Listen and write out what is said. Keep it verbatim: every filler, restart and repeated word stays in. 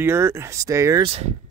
Rear stayers.